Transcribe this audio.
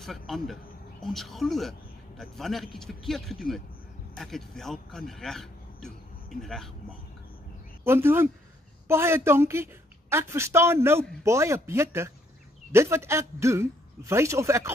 Verander. Ons glo dat wanneer ek iets verkeerd gedoen het, ek dit wel kan reg doen en regmaak. Oom Doom, baie dankie. Ek verstaan nou baie beter. Dit wat ek doen, wys of ek